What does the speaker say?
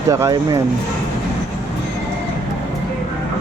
Kaya mo yan.